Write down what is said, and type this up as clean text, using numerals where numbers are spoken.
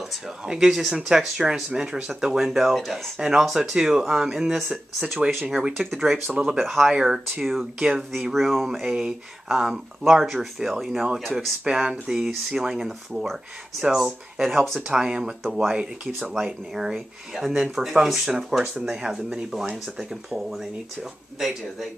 To a home. It gives you some texture and some interest at the window. It does. And also, too, in this situation here, we took the drapes a little bit higher to give the room a larger feel, you know, to expand the ceiling and the floor. So it helps to tie in with the white. It keeps it light and airy. Yeah. And then for function, of course, then they have the mini blinds that they can pull when they need to. They do. They